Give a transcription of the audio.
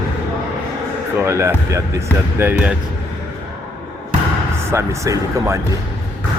Коля 59. Самі сильні команді.